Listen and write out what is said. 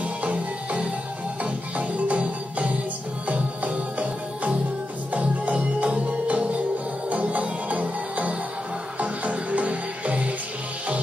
(no speech)